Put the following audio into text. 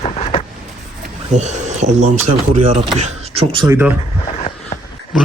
Oh Allah'ım sen koru ya Rabbi. Çok sayıda.